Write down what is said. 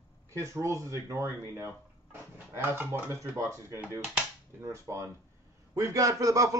Kiss Rules is ignoring me now. I asked him what mystery box he's going to do. Didn't respond. We've got for the Buffalo